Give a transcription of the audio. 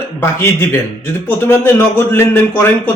বাকি দিবেন। যদি প্রথমে আপনি নগদ লেনদেন করেন।